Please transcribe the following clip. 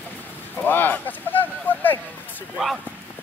Awas. Kasih pegang, kuat, Bang.